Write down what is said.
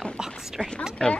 Walk straight.